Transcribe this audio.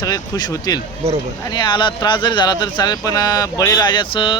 सगळे खुश होतील. बरोबर. आणि आला त्रास जरी झाला तरी चालेल, पण बळीराजाचं.